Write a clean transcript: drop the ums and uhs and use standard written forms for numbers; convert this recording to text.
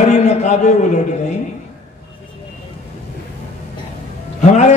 नकाबें उलट गई। हमारे।